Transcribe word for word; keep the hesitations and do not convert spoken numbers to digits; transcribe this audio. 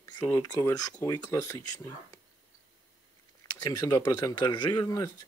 Солодковершковий класичний. сімдесят два відсотки жирність.